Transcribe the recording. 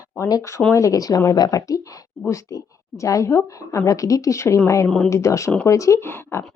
অনেক সময় লেগেছিলো আমার ব্যাপারটি বুঝতে। যাই হোক, আমরা কিরীটেশ্বরী মায়ের মন্দির দর্শন করেছি।